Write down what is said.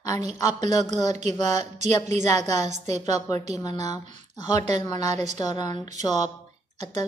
आणि आपलं घर किंवा जी आपली जागा असते, प्रॉपर्टी म्हणा, हॉटेल म्हणा, रेस्टॉरंट, शॉप. आता.